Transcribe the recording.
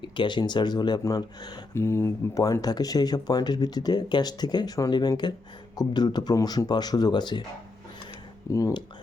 Cash in charge হলে আপনার point থাকে, সেই সব পয়েন্টের ভিত্তিতে ক্যাশ থেকে সোনালী ব্যাংকের খুব দ্রুত প্রমোশন পাওয়ার সুযোগ আছে।